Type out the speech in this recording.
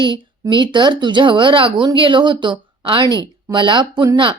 मी तर तुझ्यावर रागवून गेलो होतो आणि मला पुन्हा.